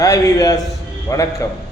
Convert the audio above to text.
Hi viewers, வணக்கம்.